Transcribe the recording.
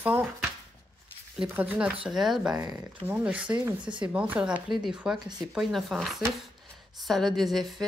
Fond, les produits naturels, ben, tout le monde le sait, mais tu sais, c'est bon de se le rappeler des fois que c'est pas inoffensif. Ça a des effets.